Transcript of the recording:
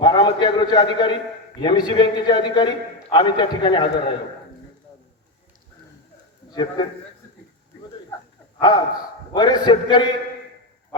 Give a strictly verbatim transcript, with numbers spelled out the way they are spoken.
बारामती ॲग्रोचे अधिकारी, एमईसी बँकेचे अधिकारी, आम्ही त्या ठिकाणी हजर राहिलो. शेतकरी, हा, बरेच शेतकरी.